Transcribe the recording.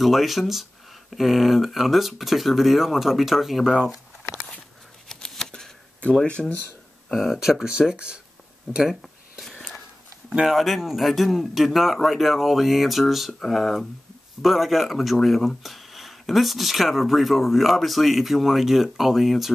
Galatians, and on this particular video, I'm going to be talking about Galatians chapter 6. Okay. Now, I did not write down all the answers, but I got a majority of them. And this is just kind of a brief overview. Obviously, if you want to get all the answers,